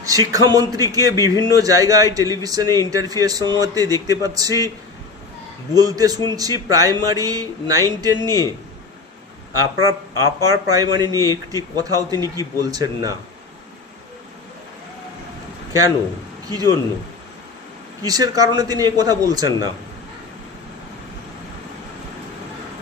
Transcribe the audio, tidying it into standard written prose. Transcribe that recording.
শিক্ষামন্ত্রীকে বিভিন্ন জায়গায় টেলিভিশনে ইন্টারভিউয়ের সময়তে দেখতে পাচ্ছি, বলতে শুনছি প্রাইমারি 9-10 নিয়ে, আপার প্রাইমারি নিয়ে একটি কথাও তিনি কি বলছেন না। কেন, কী জন্য, কিসের কারণে তিনি কথা বলছেন না?